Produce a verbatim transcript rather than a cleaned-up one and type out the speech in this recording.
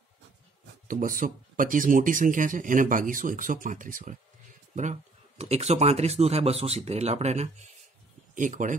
તો બસો પચીસ મોટી સંખ્યા છે, એને ભાગીશું એકસો પાંત્રીસ વડે, બરાબર? તો એકસો પાંત્રીસ દુ થાય બસો સિત્તેર, એટલે આપણે એને એક વડે.